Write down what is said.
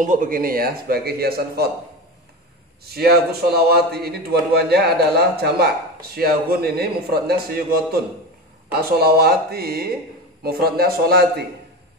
Begini ya, sebagai hiasan khot. Syiagus sholawati ini dua-duanya adalah jamak. Syiagun ini mufradnya syighotun. As-sholawati mufradnya sholati.